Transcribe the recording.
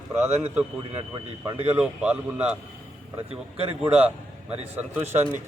ప్రాధాన్యత కూడినటువంటి పండుగలో పాల్గొన్న ప్రతి ఒక్కరికి కూడా మరి సంతోషాన్ని.